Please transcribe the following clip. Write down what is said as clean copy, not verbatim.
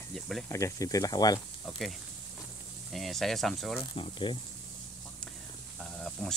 Ya, boleh. Okey, ceritalah awal. Okey. Saya Samsul. Okey. Pengusaha.